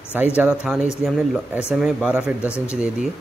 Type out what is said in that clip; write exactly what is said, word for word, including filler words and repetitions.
Size ज़्यादा था नहीं, इसलिए हमने ऐसे में बारह फीट दस इंच दे दिए।